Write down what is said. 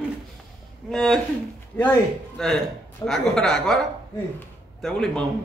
E aí? É. Agora? Tem o limão.